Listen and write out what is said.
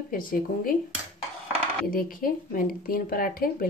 फिर सेकूंगी। ये देखिए मैंने 3 पराठे।